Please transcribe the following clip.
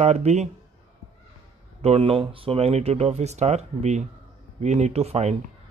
B, don't know. So magnitude of star B we need to find.